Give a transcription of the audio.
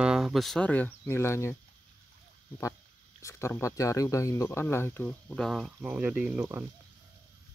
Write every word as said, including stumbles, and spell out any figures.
Besar ya nilainya, empat, sekitar empat jari udah indukan lah itu, udah mau jadi indukan.